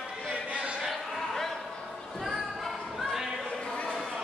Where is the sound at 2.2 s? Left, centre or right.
Centre.